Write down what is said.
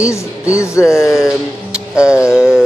These.